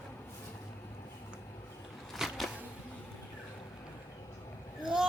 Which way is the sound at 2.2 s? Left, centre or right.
Centre.